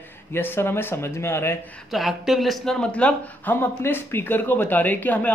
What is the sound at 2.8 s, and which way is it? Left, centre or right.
Speech, centre.